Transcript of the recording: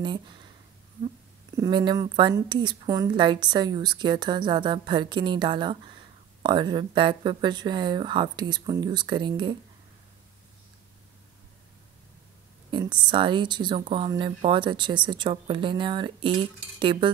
मैंने 1 teaspoon light सा use किया था, ज़्यादा भर के नहीं डाला। और ब्लैक पेपर जो है half teaspoon use करेंगे। इन सारी चीज़ों को हमने बहुत अच्छे से चॉप कर लेना है और 1 टेबल।